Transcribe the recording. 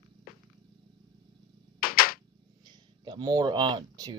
Got mortar on to